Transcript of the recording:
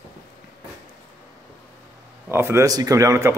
Off of this, you come down a couple